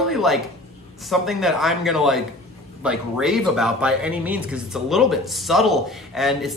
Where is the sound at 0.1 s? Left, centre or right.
Centre.